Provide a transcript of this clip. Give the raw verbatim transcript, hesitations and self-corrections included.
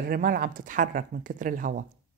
الرمال عم تتحرك من كتر الهواء.